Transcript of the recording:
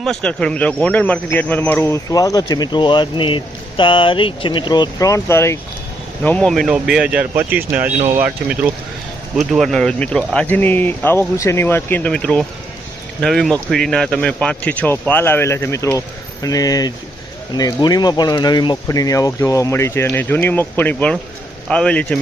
નમસ્કાર ખેડૂત મિત્રો, ગોંડલ માર્કેટ યાર્ડમાં તમારું સ્વાગત છે. મિત્રો, આજની તારીખ છે મિત્રો 3 તારીખ, નવમો મહિનો 2025ને આજનો વાર છે મિત્રો બુધવારના રોજ. મિત્રો, આજની આવક વિશેની વાત કરીએ તો મિત્રો, નવી મગફળીના તમે 5થી 6 પાલ આવેલા છે મિત્રો, અને ગુણીમાં પણ નવી મગફળીની આવક જોવા મળી છે અને જૂની મગફળી પણ આવેલી છે.